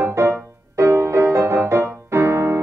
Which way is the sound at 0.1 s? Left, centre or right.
Right.